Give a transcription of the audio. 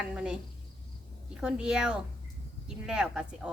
มื้อนี้ กินคนเดียว กินแล้วก็สิออก